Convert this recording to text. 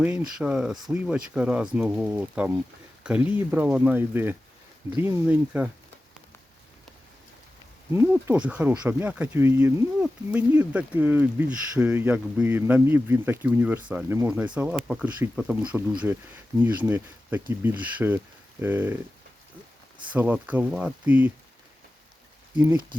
Менша, сливочка разного там калібра вона йде, длинненька. Ну, теж хороша м'якоть у її. Ну, от мені так більш якби на мій він такий універсальний. Можна і салат покришити, тому що дуже ніжний, такий більш солодковатий і не.